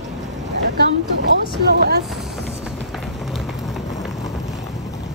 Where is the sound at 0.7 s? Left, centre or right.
Right.